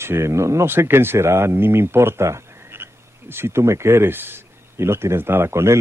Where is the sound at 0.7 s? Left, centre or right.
Right.